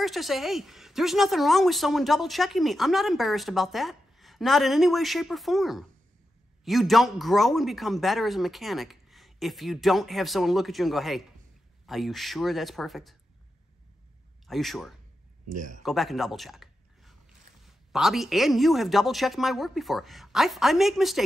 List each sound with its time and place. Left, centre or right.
0.0 s a woman's voice: centre
14.5 s a woman's voice: centre
15.5 s speech: right
15.8 s a woman's voice: centre